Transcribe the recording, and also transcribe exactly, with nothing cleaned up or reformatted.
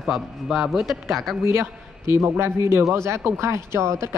Phẩm và với tất cả các video thì Mộc Lan Huy đều báo giá công khai cho tất cả.